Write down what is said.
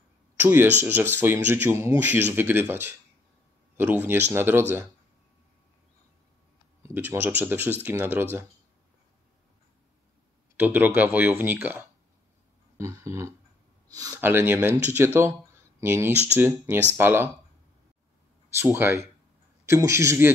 Czujesz, że w swoim życiu musisz wygrywać. Również na drodze. Być może przede wszystkim na drodze. To droga wojownika. Ale nie męczy cię to? Nie niszczy, nie spala? Słuchaj, ty musisz wiedzieć,